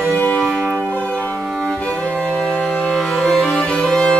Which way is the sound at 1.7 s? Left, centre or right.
Centre.